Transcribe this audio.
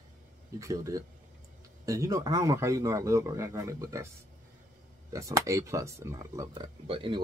You killed it. And you know, I don't know how you know I love Ariana Grande, but that's an A plus, and I love that. But anyway.